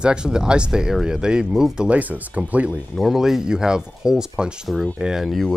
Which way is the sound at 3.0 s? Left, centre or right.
Centre.